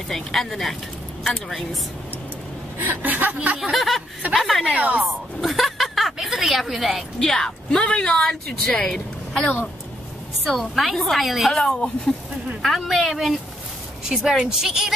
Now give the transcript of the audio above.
Think. And the neck. And the rings. So and my nails. Basically everything. Yeah. Moving on to Jade. Hello. So, my style is... Hello. I'm wearing... She's wearing cheeky